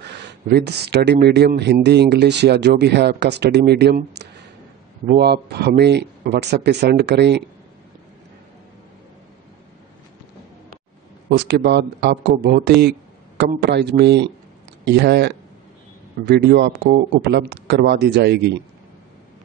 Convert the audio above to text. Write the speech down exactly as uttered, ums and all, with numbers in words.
With study medium Hindi, English या जो भी है आपका स्टडी मीडियम, वो आप हमें व्हाट्सएप पे सेंड करें। उसके बाद आपको बहुत ही कम प्राइस में यह वीडियो आपको उपलब्ध करवा दी जाएगी।